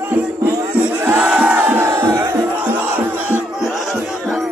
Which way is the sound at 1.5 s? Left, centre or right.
Right.